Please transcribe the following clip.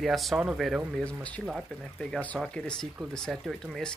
Criar só no verão mesmo as tilápia, né? Pegar só aquele ciclo de 7, 8 meses.